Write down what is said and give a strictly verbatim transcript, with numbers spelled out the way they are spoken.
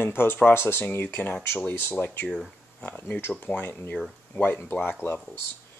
In post-processing, you can actually select your uh, neutral point and your white and black levels.